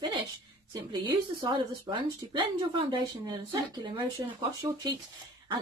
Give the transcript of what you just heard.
Finish. Simply use the side of the sponge to blend your foundation in a circular motion across your cheeks and